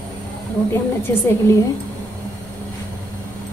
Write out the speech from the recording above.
रोटी हमने अच्छे से सेक ली है।